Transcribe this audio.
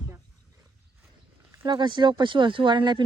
เราก็สิลกไปชั่วๆนั่นแหละพี่